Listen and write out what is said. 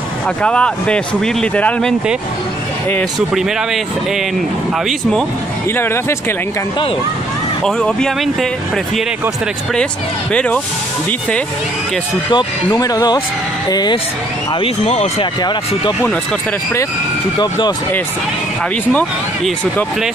Acaba de subir literalmente su primera vez en Abismo y la verdad es que le ha encantado. Obviamente prefiere Coaster Express, pero dice que su top número 2 es Abismo, o sea que ahora su top 1 es Coaster Express, su top 2 es Abismo y su top 3